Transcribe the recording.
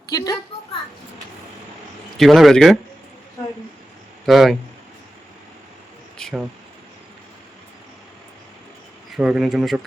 কিটা? কি বানাবে আজকে? তাই? আচ্ছা, সোয়াবিনের জন্য সব।